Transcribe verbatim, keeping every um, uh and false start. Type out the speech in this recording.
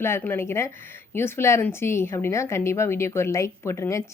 இருக்குன்னு நினைக்கிறேன். யூஸ்ஃபுல்லாக இருந்துச்சு அப்படின்னா கண்டிப்பாக வீடியோக்கு ஒரு லைக் போட்டுருங்க.